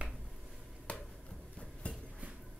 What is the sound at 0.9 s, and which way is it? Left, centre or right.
Finger snapping, left.